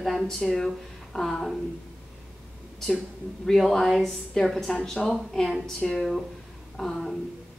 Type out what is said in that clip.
Them to realize their potential and to